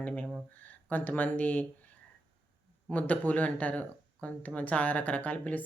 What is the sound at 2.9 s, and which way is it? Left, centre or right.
Speech, left.